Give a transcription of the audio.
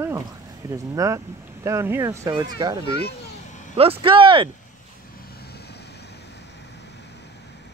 No, it is not down here, so it's got to be. Looks good!